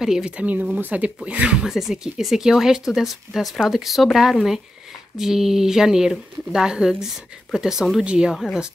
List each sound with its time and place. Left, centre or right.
0.0 s speech: centre
0.4 s speech: right
1.6 s speech: centre